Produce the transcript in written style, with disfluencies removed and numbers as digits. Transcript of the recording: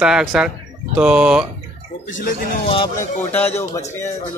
है अक्सर। तो वो पिछले दिनों आपने कोटा जो बछड़ियाँ।